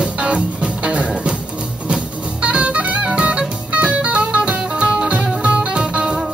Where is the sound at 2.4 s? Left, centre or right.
Right.